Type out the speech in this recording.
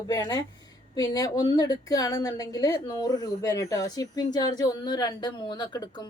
രൂപയാണ്. പിന്നെ ഒന്ന് എടുക്കുകയാണെന്നുണ്ടെങ്കിൽ 100 രൂപയാണ് കേട്ടോ. ഷിപ്പിംഗ് ചാർജ് 1, 2, 3 ഒക്കെ എടുക്കുമ്പോൾ.